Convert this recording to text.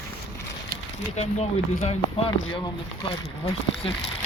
І там новий дизайн фар, я вам не покажу, бо бачите, все.